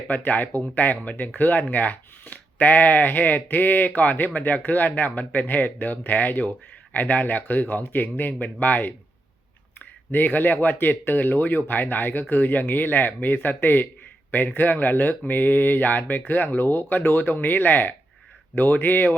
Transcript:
ปัจจัยปรุงแต่งมันจึงเคลื่อนไง แต่เหตุที่ก่อนที่มันจะเคลื่อนน่ะมันเป็นเหตุเดิมแท้อยู่ไอ้นั่นแหละคือของจริงนิ่งเป็นใบ นี่เขาเรียกว่าจิตตื่นรู้อยู่ภายในก็คืออย่างนี้แหละมีสติเป็นเครื่องระลึกมีญาณเป็นเครื่องรู้ก็ดูตรงนี้แหละ ดูที่